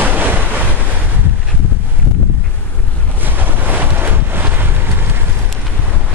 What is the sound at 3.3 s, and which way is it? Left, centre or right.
Wind, right.